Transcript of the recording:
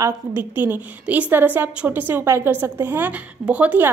आँख दिखती नहीं। तो इस तरह से आप छोटे से उपाय कर सकते हैं, बहुत ही।